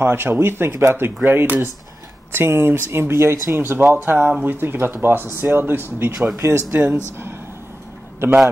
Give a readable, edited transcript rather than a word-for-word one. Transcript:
Poncho. We think about the greatest teams, NBA teams of all time. We think about the Boston Celtics, the Detroit Pistons, the Miami